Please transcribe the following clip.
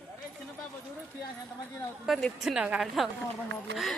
తిప్పుతున్నావు కాబట్టి.